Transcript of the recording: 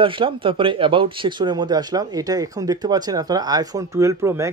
আসলাম, তারপরে অ্যাবাউট সেকশনের মধ্যে আসলাম। এটা এখন দেখতে পাচ্ছেন আপনারা iPhone 12 Pro Max।